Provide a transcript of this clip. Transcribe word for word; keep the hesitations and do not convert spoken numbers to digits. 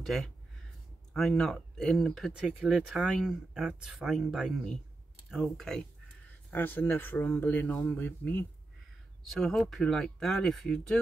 It. I'm not in a particular time, that's fine by me. Okay, that's enough rumbling on with me. So I hope you like that. If you do,